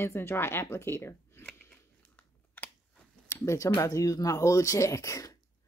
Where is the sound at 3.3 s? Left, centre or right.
Left.